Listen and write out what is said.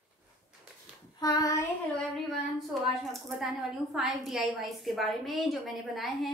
Hi hello everyone. सो आज मैं आपको बताने वाली हूँ 5 DIYs के बारे में जो मैंने बनाए हैं।